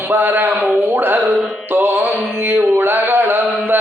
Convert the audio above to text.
மூடறுத்தோங்கி உலகளந்த.